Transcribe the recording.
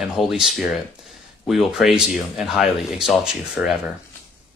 And Holy Spirit. We will praise you and highly exalt you forever.